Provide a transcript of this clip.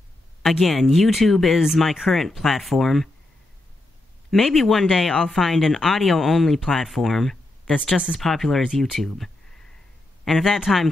Again, YouTube is my current platform. Maybe one day I'll find an audio-only platform that's just as popular as YouTube. And if that time